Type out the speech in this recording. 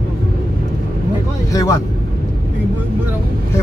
해관. 이게 뭐라고?